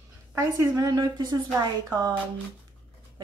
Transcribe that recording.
Pisces, I don't know if this is like